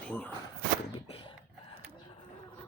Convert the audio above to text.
Tubig.